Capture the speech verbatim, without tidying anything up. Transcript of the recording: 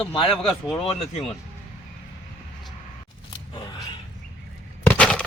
મારા વગર છોડવો નથી મને.